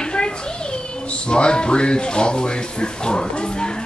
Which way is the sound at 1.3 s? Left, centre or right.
Left.